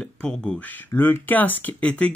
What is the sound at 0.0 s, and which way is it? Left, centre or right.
Speech, centre.